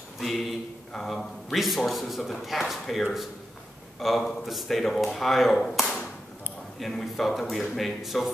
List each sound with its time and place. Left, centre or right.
0.2 s a man's voice: centre